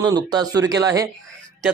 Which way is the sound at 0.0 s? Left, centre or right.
Centre.